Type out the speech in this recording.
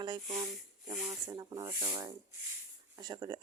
আলাইকুম, কেমন আছেন আপনারা সবাই? আশা করি।